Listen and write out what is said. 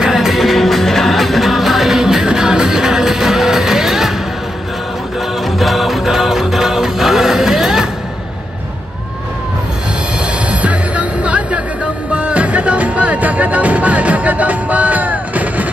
Jagdamba Jagdamba Jagdamba Jagdamba Jagdamba.